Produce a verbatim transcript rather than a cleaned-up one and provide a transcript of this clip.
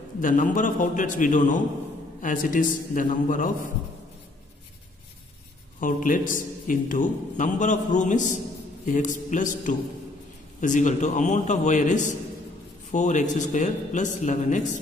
The number of outlets we don't know, as it is the number of outlets into number of room is x plus two is equal to amount of wire is four x square plus eleven x.